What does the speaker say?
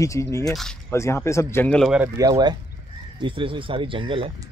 चीज़ नहीं है, बस यहाँ पे सब जंगल वगैरह दिया हुआ है, इस तरह से सारी जंगल है।